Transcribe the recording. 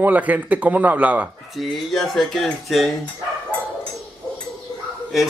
La gente, cómo nos hablaba. Sí, ya sé que sí.